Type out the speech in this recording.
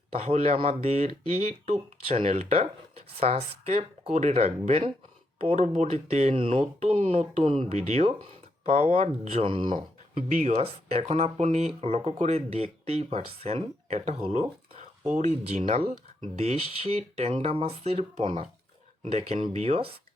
তাহলে আমাদের ইউটিউব চ্যানেলটা সাবস্ক্রাইব করে রাখবেন পরবর্তীতে নতুন নতুন ভিডিও পাওয়ার জন্য। বিয়স, এখন আপনি লক্ষ্য করে দেখতেই পারছেন, এটা হলো অরিজিনাল দেশি ট্যাংরা মাছের পোনা। দেখেন বিয়স।